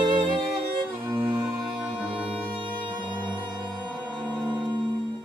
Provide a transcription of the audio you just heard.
(no speech)